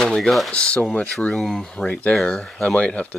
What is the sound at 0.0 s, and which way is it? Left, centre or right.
Speech, centre.